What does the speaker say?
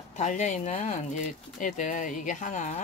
달려있는 이 애들 이게 하나.